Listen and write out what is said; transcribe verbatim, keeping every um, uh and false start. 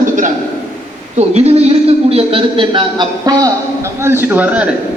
கொடுக்குறாங்க. ஸோ இதுல இருக்கக்கூடிய கருத்து என்ன? அப்பா சம்பாதிச்சுட்டு வர்றாரு.